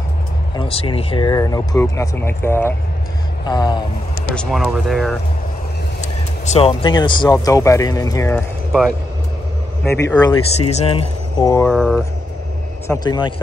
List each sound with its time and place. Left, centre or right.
0.6 s speech: centre
4.4 s speech: centre
5.9 s speech: left; by 8.9 s centre
10.0 s speech: centre
11.7 s speech: centre
12.8 s speech: centre